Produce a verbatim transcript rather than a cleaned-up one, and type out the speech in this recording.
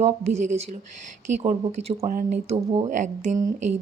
সব ভিজে গেছিলো। কী করব, কিছু করার নেই। তবুও একদিন এই।